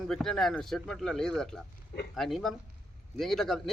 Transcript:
పెట్టిన ఆయన స్టేట్మెంట్లో లేదు అట్లా. ఆయన ఏమను నేను ఇట్లా కాదు.